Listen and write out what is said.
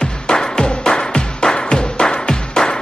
Ko. Ko.